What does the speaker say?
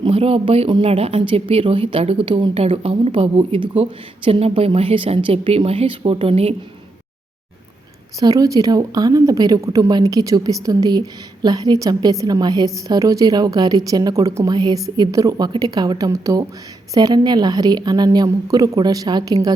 మరో అబ్బాయి ఉన్నాడా అని చెప్పి రోహిత్ అడుగుతూ ఉంటాడు. అవును బాబు, ఇదిగో చిన్నబ్బాయి మహేష్ అని చెప్పి మహేష్ ఫోటోని సరోజిరావు ఆనందభైరవ్ కుటుంబానికి చూపిస్తుంది. లహరి చంపేసిన మహేష్, సరోజిరావు గారి చిన్న కొడుకు మహేష్ ఇద్దరు ఒకటి కావటంతో శరణ్య, లహరి, అనన్య ముగ్గురు కూడా షాకింగ్గా.